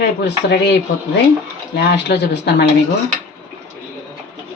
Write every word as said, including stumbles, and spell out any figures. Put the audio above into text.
పులుసు రెడీ అయిపోతుంది. లాస్ట్లో చూపిస్తాను మళ్ళీ మీకు.